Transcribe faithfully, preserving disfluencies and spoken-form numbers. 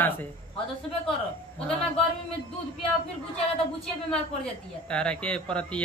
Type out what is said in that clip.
से। हाँ तो सुबह करो, उतना गर्मी में दूध पियाओ, फिर बुचिया का तो बुचिया बीमार पड़ जाती है। तारा के प्रति।